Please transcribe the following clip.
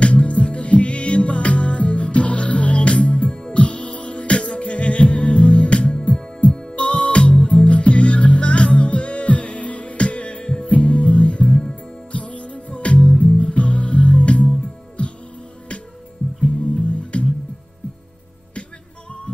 'Cause I can hear your body calling for me. Calling, yes I can. Oh, I can hear it miles away. Calling for me, calling, hear it more.